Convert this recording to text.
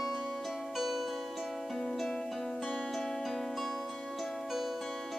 (no speech)